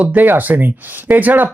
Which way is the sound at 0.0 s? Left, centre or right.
Right.